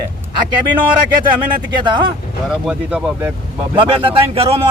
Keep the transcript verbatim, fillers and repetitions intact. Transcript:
આ કેબિનો વાળા કે છે, અમે નથી કહેતા. હા, બરોબર તો બબે બબે તતાઈને ઘરોમાં.